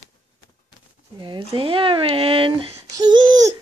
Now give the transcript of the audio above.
There's Aaron.